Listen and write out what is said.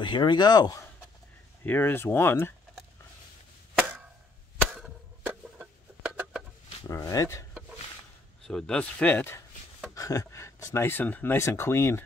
Here we go. Here is one. All right. So it does fit. It's nice and clean.